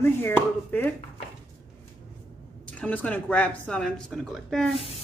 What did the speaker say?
The hair a little bit. I'm just gonna grab some and I'm just gonna go like that.